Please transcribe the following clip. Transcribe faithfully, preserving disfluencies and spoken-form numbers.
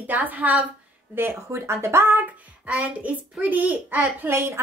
It does have the hood at the back and it's pretty uh, plain.